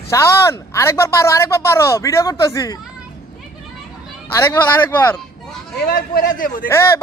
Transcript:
শাওন আরেকবার পারো, আরেকবার পারো, ভিডিও করতেছি। আরেকবার, আরেকবার। এবার পড়ে দেবো। এই।